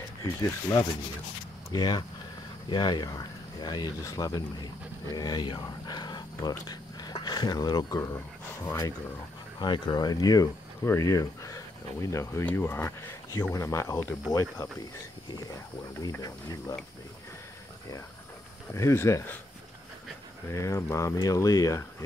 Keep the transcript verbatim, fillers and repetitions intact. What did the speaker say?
Who's just loving you. Yeah? Yeah, you are. Yeah, you're just loving me. Yeah, you are. Look, little girl. Hi, girl. Hi, girl. And you. Who are you? Well, we know who you are. You're one of my older boy puppies. Yeah, well, we know you love me. Yeah. And who's this? Yeah, Mommy Aaliyah.